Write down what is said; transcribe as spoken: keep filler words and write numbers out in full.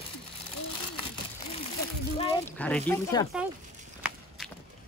Ready misa.